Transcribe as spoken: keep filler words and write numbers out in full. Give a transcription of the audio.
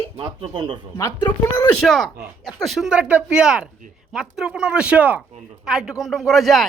মাত্র পনেরোশো। মাত্র পনেরোশো। হ্যাঁ। এত সুন্দর একটা পেয়ার। জি। মাত্র পনেরোশো। পনেরোশো। আর একটু কম টম করা যায়?